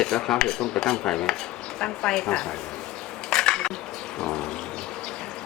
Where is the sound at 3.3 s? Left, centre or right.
Centre.